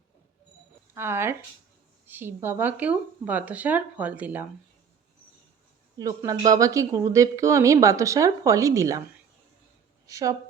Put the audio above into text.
আর শিব বাবাকেও বাতাসার ফল দিলাম। লোকনাথ বাবাকে, গুরুদেবকেও আমি বাতাসার ফলই দিলাম। সব।